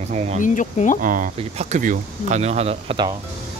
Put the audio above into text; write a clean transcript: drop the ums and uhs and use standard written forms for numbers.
민족공원? 저기 park view 가능하다.